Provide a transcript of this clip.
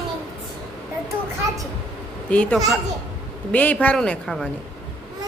તો તું ખાજે. તે તો બેય ફારું ને ખાવાની.